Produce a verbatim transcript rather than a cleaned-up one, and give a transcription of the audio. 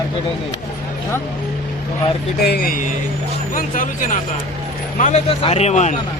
Market ही नहीं है. मग चालूच आहे ना आता मला. आर्यमान.